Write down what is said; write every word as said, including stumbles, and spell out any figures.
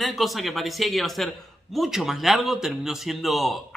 Cosa que parecía que iba a ser mucho más largo, terminó siendo